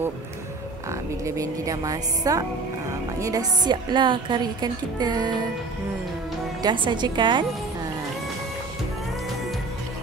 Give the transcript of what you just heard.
Bila bendi dah masak, maknanya dah siap lah kari ikan kita. Mudah saja kan?